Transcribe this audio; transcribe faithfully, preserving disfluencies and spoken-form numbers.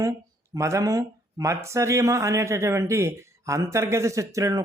మదము, మత్సర్యము అనేటటువంటి అంతర్గత శక్తులను.